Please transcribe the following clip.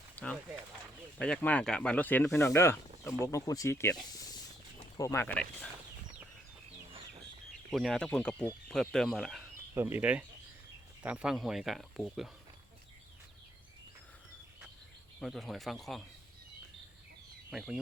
เอา ไปยักมากะบ้านรถเสียนพี่น้องเด้อตำบลหนองคูนศรีเกต โทรมากก็ได้ พุ่นยาทั้งพุ่นกระปลูกเพิ่มเติมมาละเพิ่มอีกได้ ตามฟังหวยกะปลูกอยู่ มันเป็นหวยฟังคล่อง ไม่พยุ